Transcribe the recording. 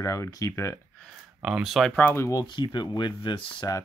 I would keep it. So I probably will keep it with this set.